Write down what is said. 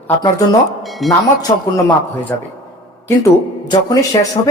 আপনার জন্য নামাজ সম্পূর্ণ মাফ হয়ে যাবে। কিন্তু যখনই শেষ হবে।